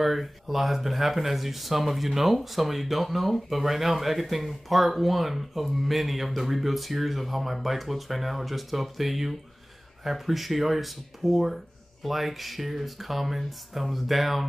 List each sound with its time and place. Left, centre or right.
0.0 s speech: centre